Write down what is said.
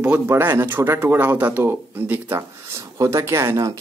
बहुत बड़ा है ना, छोटा टुकड़ा होता तो दिखता। होता क्या है ना।